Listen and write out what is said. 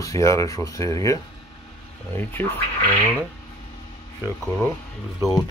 Iarăși o serie. Aici, ouăle și acolo, două.